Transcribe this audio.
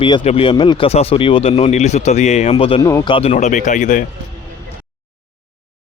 BSWML ಕಸ ಸುರಿಯುವುದನ್ನು ನಿಲ್ಲಿಸುತ್ತದೆಯೇ ಎಂಬುದನ್ನು ಕಾದು ನೋಡಬೇಕಾಗಿದೆ.